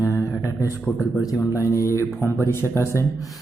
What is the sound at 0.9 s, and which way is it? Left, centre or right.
Speech, left.